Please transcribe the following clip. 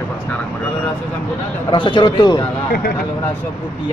Pak, sekarang? Kalau rasa Sampoerna Rasa cerutu. Beda lah. Kalau rasa putih.